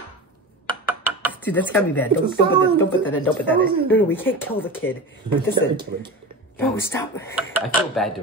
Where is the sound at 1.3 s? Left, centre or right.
Centre.